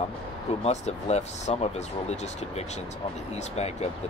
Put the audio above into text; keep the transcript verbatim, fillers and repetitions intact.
Who must have left some of his religious convictions on the east bank of the